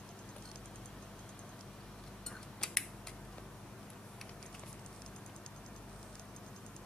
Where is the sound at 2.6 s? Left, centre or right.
Centre.